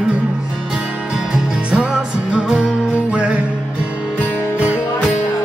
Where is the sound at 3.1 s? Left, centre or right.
Right.